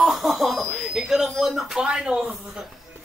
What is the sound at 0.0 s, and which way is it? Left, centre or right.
Speech, centre.